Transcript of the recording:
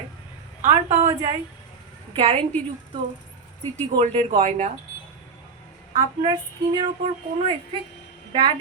আর পাওয়া যায় গ্যারেন্টিযুক্ত সিটি গোল্ডের গয়না। আপনার স্কিনের ওপর কোনো এফেক্ট, ব্যাড।